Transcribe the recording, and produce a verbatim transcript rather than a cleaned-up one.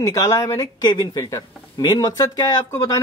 निकाला है मैंने cabin filter. Main मकसद क्या है आपको बताने।